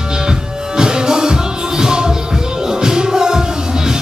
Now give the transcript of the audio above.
When I'm not too far, you'll be mine.